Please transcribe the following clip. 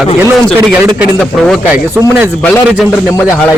ಎಲ್ಲೋ ಒಂದ್ ಕಡೆಗೆ ಎರಡು ಕಡೆಯಿಂದ ಪ್ರವೋಕ್ ಆಗಿ ಸುಮ್ಮನೆ ಬಳ್ಳಾರಿ ಜನರ ನೆಮ್ಮದಿ ಹಾಳಾಯ್ತು.